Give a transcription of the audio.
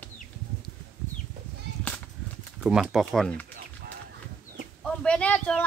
Rumah pohon. Ombene aja.